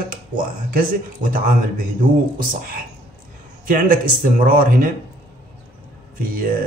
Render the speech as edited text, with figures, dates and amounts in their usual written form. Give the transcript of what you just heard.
وهكذا، وتعامل بهدوء وصح. في عندك استمرار هنا في.